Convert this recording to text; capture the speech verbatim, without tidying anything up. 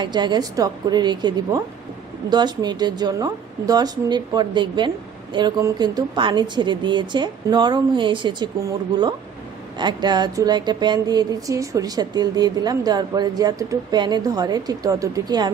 এক জায়গায় স্টক করে রেখে দিব দশ মিনিটের জন্য। দশ মিনিট পর দেখবেন এরকম কিন্তু পানি ছেড়ে দিয়েছে, নরম হয়ে এসেছে কুমড়গুলো। একটা চুলা একটা প্যান দিয়ে দিচ্ছি, সরিষার তেল দিয়ে দিলাম। দেওয়ার পরে যতটুকু প্যানে ধরে ঠিক ততটুকুই আমি।